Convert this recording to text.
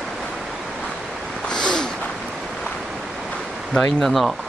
第7。